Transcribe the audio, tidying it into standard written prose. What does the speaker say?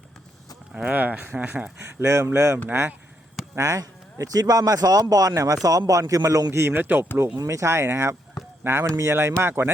เออ เริ่มนะ อย่าคิดว่ามาซ้อมบอลเนี่ยมาซ้อมบอลคือมาลงทีมแล้วจบลูกมันไม่ใช่นะครับ นะมันมีอะไรมากกว่านั้น